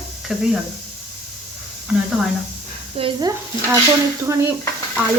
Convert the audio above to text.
খেতেই হবে, নয়তো হয় না। তো এই যে এখন একটুখানি আলু।